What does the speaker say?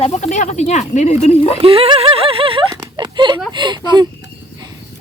แต่ปกติเขาก็สิยากนี่เลยตัวนี้.